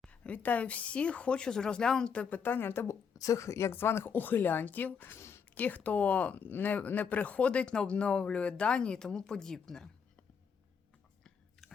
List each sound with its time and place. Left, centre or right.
0.1 s speech: centre
2.3 s speech: left
5.5 s speech: left; by 9.9 s centre